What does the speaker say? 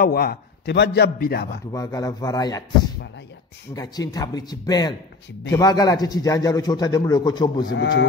Wa tebajja biraba. Abantu baagala variety. Variety. Nga kintabuli kibel. Kibel. Tebaagala ate kijanjalo kyotaddemu lweko kyobuzibu.